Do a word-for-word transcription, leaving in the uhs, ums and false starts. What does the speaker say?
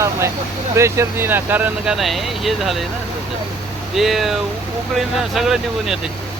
नाही, प्रेशर देईना, कारण का नाही हे झालंय ना तसं. ते उकळीनं सगळं निघून येते.